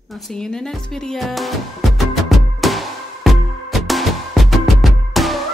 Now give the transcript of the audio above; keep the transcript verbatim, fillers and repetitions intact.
I'll see you in the next video.